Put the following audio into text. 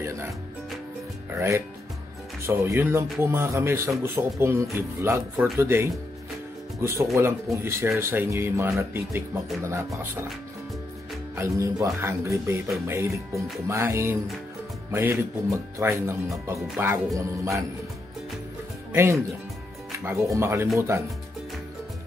Na. Alright? So, yun lang po mga kames ang gusto ko pong i-vlog for today. Gusto ko lang pong i-share sa inyo yung mga natitikman ko na napakasarap. Alam niyo ba, Hungry Vapor, mahilig pong kumain, mahilig pong mag-try ng mga bago-bago kung ano naman. And, bago ko makalimutan,